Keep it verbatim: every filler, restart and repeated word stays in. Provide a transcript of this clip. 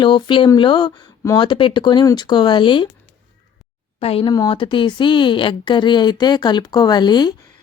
లో ఫ్లేమ్లో మూత పెట్టుకొని ఉంచుకోవాలి. పైన మూత తీసి ఎగ్ కర్రీ అయితే కలుపుకోవాలి.